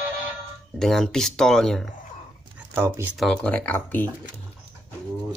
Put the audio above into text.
Dengan pistolnya atau pistol korek api.